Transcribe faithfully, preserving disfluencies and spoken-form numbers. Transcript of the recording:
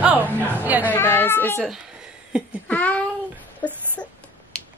Oh, yeah. All right, guys, is it? Hi. What's up?